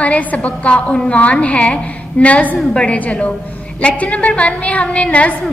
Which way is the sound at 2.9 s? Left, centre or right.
Left.